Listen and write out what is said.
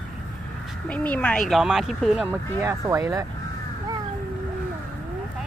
ไม่มีมาอีกเหรอ มาที่พื้นแบบเมื่อกี้อะสวยเลย